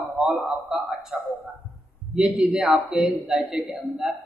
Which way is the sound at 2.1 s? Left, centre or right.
Centre.